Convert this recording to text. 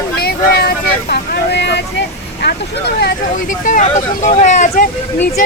মেঘ হয়ে আছে, পাহাড় হয়ে আছে, এত সুন্দর হয়ে আছে, ওই দিকটাও এত সুন্দর হয়ে আছে, নিচে।